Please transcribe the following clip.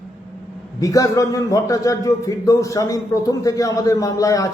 বিকাশ রঞ্জন ভট্টাচার্য, ফিরদৌস শামীম প্রথম থেকে আমাদের মামলায়।